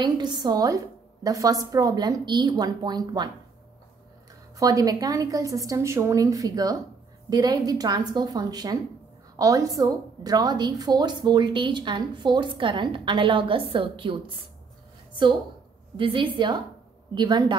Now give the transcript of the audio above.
Going to solve the first problem E1.1. For the mechanical system shown in figure, derive the transfer function. Also draw the force voltage and force current analogous circuits. So this is your given